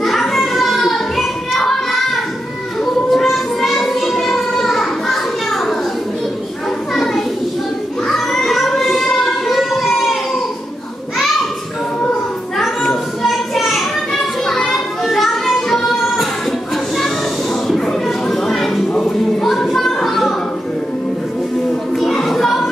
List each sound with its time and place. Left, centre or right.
0.0 s children playing: centre
2.8 s child singing: centre
6.9 s children playing: centre
8.1 s music: centre
12.5 s children playing: centre
16.9 s a sound: centre
18.9 s music: centre
19.4 s a sound: centre
21.9 s music: centre